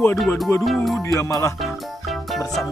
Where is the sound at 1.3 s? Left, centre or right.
Left.